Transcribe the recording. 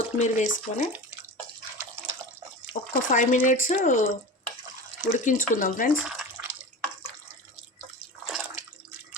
కొత్తిమీర వేసుకొని ఒక్క 5 మినిట్స్ ఉడికించుకుందాం ఫ్రెండ్స్.